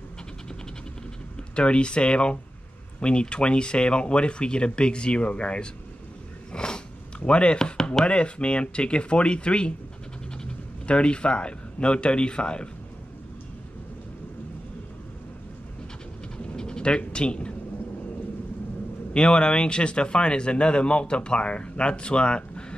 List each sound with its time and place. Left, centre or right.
1.5 s speech: left
6.5 s a sound: left
7.2 s speech: left
10.9 s speech: left
16.5 s a sound: left
19.1 s speech: left